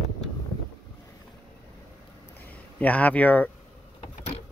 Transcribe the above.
You have your